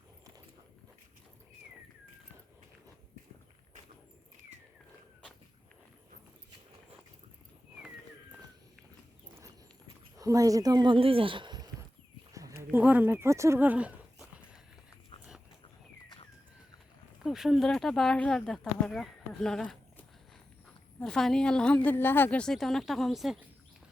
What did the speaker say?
বাইরে দম বন্ধ অই যার গরমে, প্রচুর গরম। খুব সুন্দর একটা বাঁশ ঝাড় দেখতা পাররা আপনারা। আর পানি আলহামদুলিল্লাহ আগের চাইতে অনেকটা কমছে।